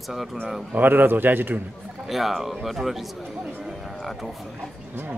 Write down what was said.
Saka tona. Wakatoratidzwa chachitunha? Ya, wakatoratidzwa atofa.